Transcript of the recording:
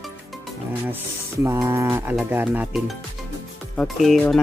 Mas maalagaan natin. Okay, unang